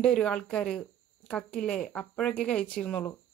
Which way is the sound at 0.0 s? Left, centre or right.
Centre.